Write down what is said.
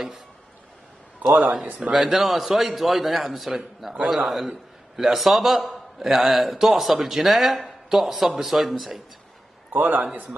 قال عن إسماعيل. عندنا سويد وأيضا يحيى بن سليم. نعم. قال العصابة يعني تعصب الجناية، تعصب بسويد بن سعيد. قال عن إسماعيل.